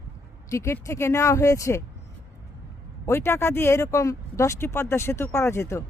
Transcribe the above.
Ticket থেকে নেওয়া হয়েছে, ওই টাকা দিয়ে এরকম 10টি পদ্মা সেতু করা যেত।